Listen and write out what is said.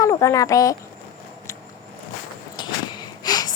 လို့ကောင်းတာပဲ။